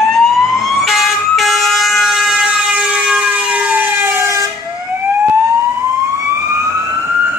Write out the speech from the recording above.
(no speech)